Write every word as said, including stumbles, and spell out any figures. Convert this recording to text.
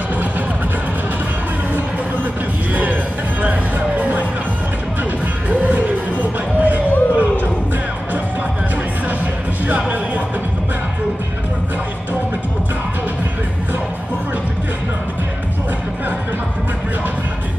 Yeah, fresh.